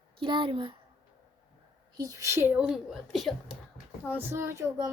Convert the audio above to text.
Girer mi? Hiçbir şey olmadı ya. Şansım çok ama.